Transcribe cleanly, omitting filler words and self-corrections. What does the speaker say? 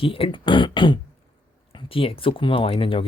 Dx, y는 여기.